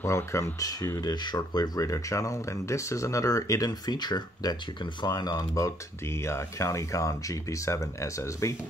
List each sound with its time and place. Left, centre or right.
0.0 s speech: left
1.0 s speech: left
6.2 s speech: left